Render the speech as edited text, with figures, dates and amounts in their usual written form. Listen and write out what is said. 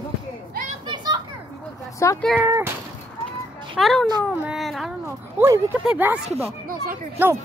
Hey, let's play soccer. Soccer? I don't know, man. I don't know. Wait, we could play basketball. No, soccer. No.